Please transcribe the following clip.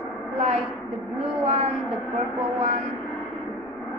like the blue one, the purple one,